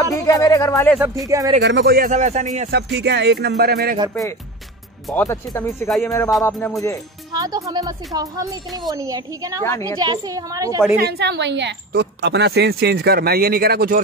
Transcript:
ठीक है मेरे घर वाले सब ठीक है, मेरे घर में कोई ऐसा वैसा नहीं है, सब ठीक है, एक नंबर है मेरे घर पे। बहुत अच्छी तमीज सिखाई है मेरे बाप ने मुझे। हाँ तो हमें मत सिखाओ, हम इतनी वो नहीं है, ठीक है ना? क्या नहीं है? जैसे हमारे जैसे हम वही है। तो अपना सेंस चेंज कर, मैं ये नहीं कह रहा कुछ और।